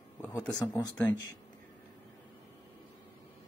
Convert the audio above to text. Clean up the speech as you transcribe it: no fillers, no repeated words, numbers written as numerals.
Rotação constante.